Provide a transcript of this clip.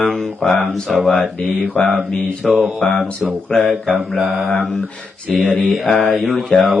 ง ความสวัสดี ความมีโชค ความสุขและกำลัง สิริ อายุ จะ